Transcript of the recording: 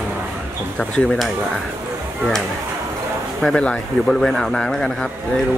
ผมจำชื่อไม่ได้อีกแล้วอ่ะแย่เลย ไม่เป็นไร อยู่บริเวณอ่าวนางแล้วกันนะครับจะได้รู้